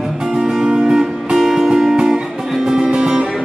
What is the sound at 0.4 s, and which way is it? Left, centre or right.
Music, centre.